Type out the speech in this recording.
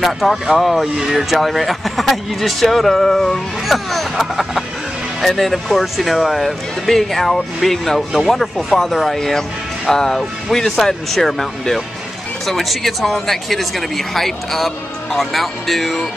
Not talking. Oh, you're Jolly Rancher. You just showed him. And then, of course, you know, being out and being the wonderful father I am, we decided to share a Mountain Dew. So when she gets home, that kid is going to be hyped up on Mountain Dew.